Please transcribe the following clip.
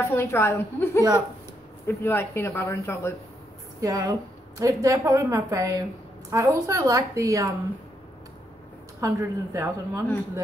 Definitely try them. Yeah. If you like peanut butter and chocolate. Yeah. They're probably my fave. I also like the 100 and 1,000 ones.